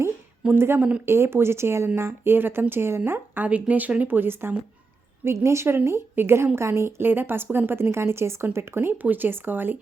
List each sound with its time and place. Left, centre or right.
0.5 s a woman's voice: right
0.8 s speech: right
1.0 s a woman's voice: right
5.2 s a woman's voice: right